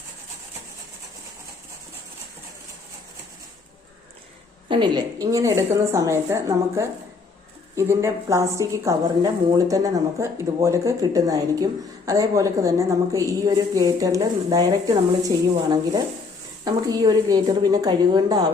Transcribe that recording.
കണ്ടില്ലേ? ഇങ്ങനെ എടുക്കുന്ന സമയത്ത് നമുക്ക് ഇതിന്റെ പ്ലാസ്റ്റിക് കവറിന്റെ മുകളിൽ തന്നെ നമുക്ക് ഇതുപോലൊക്കെ കിട്ടുന്നതായിരിക്കും. അതേപോലൊക്കെ തന്നെ നമുക്ക് ഈ ഒരു ഗ്രേറ്ററിൽ ഡയറക്റ്റ് നമ്മൾ ചെയ്യുവാണെങ്കിൽ നമുക്ക് ഈ ഒരു ഗ്രേറ്റർ പിന്നെ കഴുകേണ്ട.